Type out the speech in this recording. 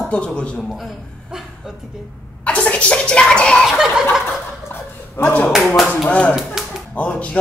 또 저거죠 뭐. 응. 어떻게? 아, 저 새끼 쥐새끼 지나가지! 맞죠? 맞지, 맞지. 네. 기가.